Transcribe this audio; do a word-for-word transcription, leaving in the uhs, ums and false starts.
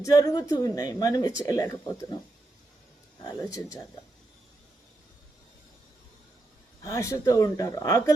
జరుగుతూ ఉన్నాయి, మనమే చేయలేకపోతున్నాం. ఆలోచించేద్దాం. ఆశతో ఉంటారు, ఆకలి.